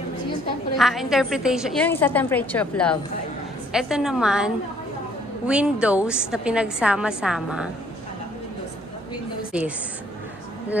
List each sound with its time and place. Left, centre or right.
0.7 s a woman's voice: centre
5.5 s a woman's voice: centre
9.5 s a woman's voice: centre